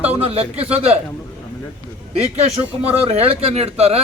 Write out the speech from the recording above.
ಲೆಕ್ಕಿಸದೆ ಡಿ.ಕೆ. ಶಿವಕುಮಾರ್ ಅವರು ಹೇಳಿಕೆ ನೀಡ್ತಾರೆ.